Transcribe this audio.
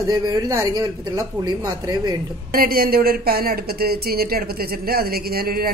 ഒരു നാരങ്ങ വലുപ്പത്തിലുള്ള പുളിയും മാത്രമേ വേണ്ടൂ. അതിനായിട്ട് ഞാൻ ഇവിടെ ഒരു പാൻ അടുപ്പത്ത്, ചീഞ്ഞട്ടി അടുപ്പത്ത് വെച്ചിട്ടുണ്ട്. അതിലേക്ക് ഞാനൊരു